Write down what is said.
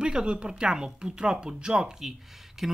Rubrica dove portiamo purtroppo giochi che non